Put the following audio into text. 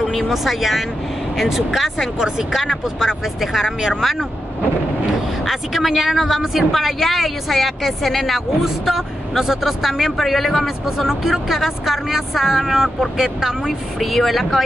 Reunimos allá en su casa, en Corsicana, pues para festejar a mi hermano. Así que mañana nos vamos a ir para allá, ellos allá que cenen a gusto, nosotros también, pero yo le digo a mi esposo, no quiero que hagas carne asada, mi amor, porque está muy frío. Él acaba